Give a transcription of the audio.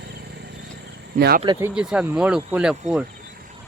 ને આપણે થઈ ગયું છે આજ મોડું ફૂલે ફૂલ.